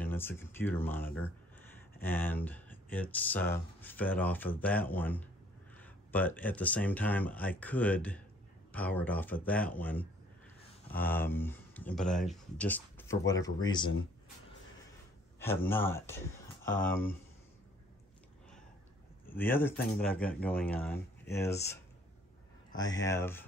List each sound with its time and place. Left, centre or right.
0.0 s speech: centre
15.3 s speech: centre
19.2 s speech: centre
23.0 s speech: centre